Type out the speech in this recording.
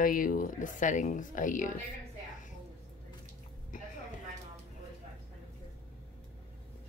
You the settings I use.